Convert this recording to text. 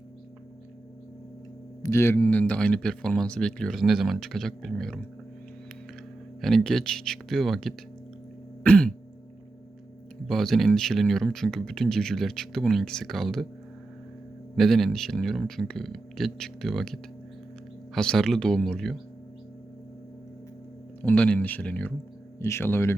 Diğerinden de aynı performansı bekliyoruz. Ne zaman çıkacak bilmiyorum. Yani geç çıktığı vakit bazen endişeleniyorum. Çünkü bütün civcivler çıktı. Bunun ikisi kaldı. Neden endişeleniyorum? Çünkü geç çıktığı vakit hasarlı doğum oluyor. Ondan endişeleniyorum. İnşallah öyle.